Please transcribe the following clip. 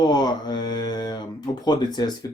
Обходиться.